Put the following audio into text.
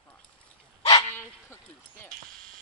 And cookies. There.